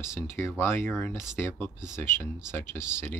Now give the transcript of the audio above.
Listen to while you're in a stable position, such as sitting.